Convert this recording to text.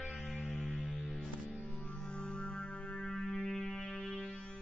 (no speech)